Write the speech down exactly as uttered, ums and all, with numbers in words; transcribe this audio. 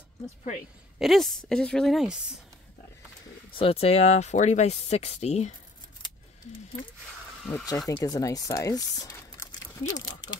That's pretty. It is. It is really nice. So it's a uh, forty by sixty, Mm-hmm. which I think is a nice size. You're welcome.